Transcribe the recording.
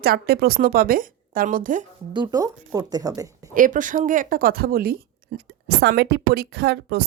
চারটে প্রশ্ন পাবে, তার মধ্যে দুটো করতে হবে। এ প্রসঙ্গে একটা কথা বলি, সামেটিভ পরীক্ষার প্রশ্ন।